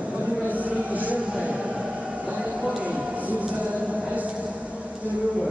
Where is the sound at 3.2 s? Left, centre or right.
Right.